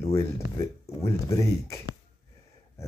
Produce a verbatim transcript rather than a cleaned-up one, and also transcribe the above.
الولد ولد بريك.